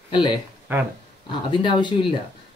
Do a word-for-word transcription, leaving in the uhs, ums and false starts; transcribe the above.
അല്ലേ? ആണ്. ആ, അതിന്റെ ആവശ്യമില്ല.